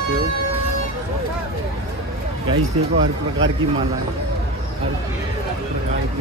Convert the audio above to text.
Guys देखो हर प्रकार की माला है, हर प्रकार की।